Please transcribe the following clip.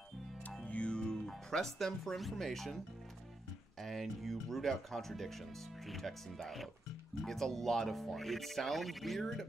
You press them for information, and you root out contradictions through text and dialogue. It's a lot of fun. It sounds weird,